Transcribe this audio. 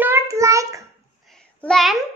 Not like lamb.